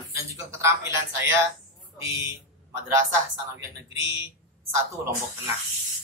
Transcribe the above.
Dan juga keterampilan saya di Madrasah Tsanawiyah Negeri 1 Lombok Tengah.